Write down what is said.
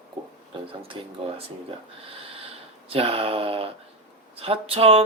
이런 상태인 것 같습니다. 자, 4천.